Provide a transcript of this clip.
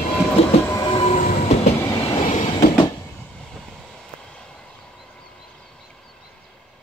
(no speech)